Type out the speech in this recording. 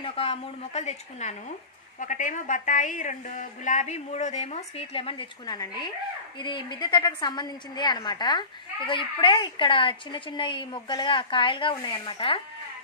నేను ఒక 3 మొక్కలు తెచ్చుకున్నాను. ఒకటేమో బత్తాయి, 2 గులాబీ, మూడోదేమో స్వీట్ లెమన్ తెచ్చుకున్నానండి. ఇది మిద్దె తోటకు సంబంధించింది అనమాట. ఇక ఇప్పుడే ఇక్కడ చిన్న చిన్న ఈ మొగ్గలుగా కాయలుగా ఉన్నాయన్నమాట.